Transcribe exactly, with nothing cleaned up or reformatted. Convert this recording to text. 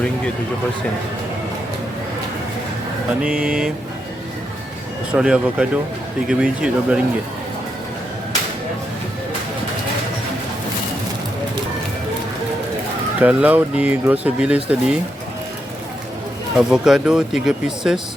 Ringgit tujuh puluh sen. Ni Australia avocado tiga biji dua belas ringgit. Kalau di Grocery Village tadi, avocado tiga pieces.